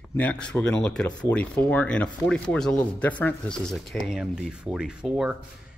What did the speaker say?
Next, we're going to look at a 44, and a 44 is a little different. This is a KMD 44.